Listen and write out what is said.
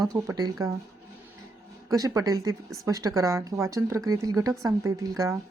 महत्त्व पटेल का? कसे पटेल ते स्पष्ट करा किंवा वाचन प्रक्रियेतील घटक सांगता येतील का?